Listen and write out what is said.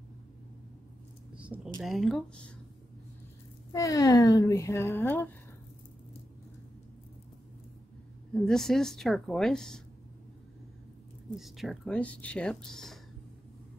These little dangles. And we have, and this is turquoise, these turquoise chips.